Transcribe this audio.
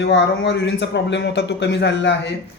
वारंवार युरिनचा प्रॉब्लेम होता तो कमी झालेला आहे.